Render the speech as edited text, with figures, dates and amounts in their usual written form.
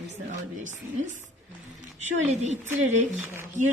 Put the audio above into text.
Alabilirsiniz. Şöyle de ittirerek.